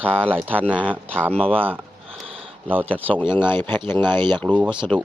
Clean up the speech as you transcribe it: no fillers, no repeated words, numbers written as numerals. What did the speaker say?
ค้าหลายท่านนะฮะถามมาว่า เราจัดส่งยังไงแพ็คยังไง อยากรู้วัสดุ